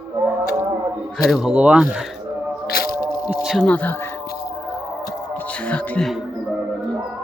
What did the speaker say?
আরে ভগবান, ইচ্ছা না থাক, ইচ্ছা থাকলে।